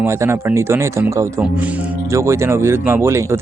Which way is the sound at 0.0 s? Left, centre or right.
Right.